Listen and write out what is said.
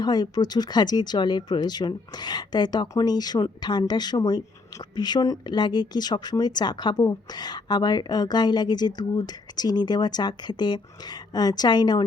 হয় প্রচুর কাজেই জলের প্রয়োজন। তাই তখন এই ঠান্ডার সময় ভীষণ লাগে কি সবসময় চা খাবো, আবার গায়ে লাগে যে দুধ চিনি দেওয়া চা খেতে চাই না।